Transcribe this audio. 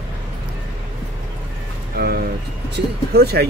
其实喝起来。